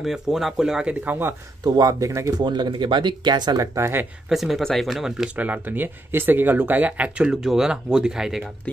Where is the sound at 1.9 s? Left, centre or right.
Right.